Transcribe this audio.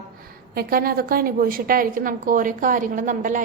കാരണം അതൊക്കെ അനുഭവിച്ചിട്ടായിരിക്കും നമുക്ക് ഓരോ കാര്യങ്ങളും നമ്മുടെ.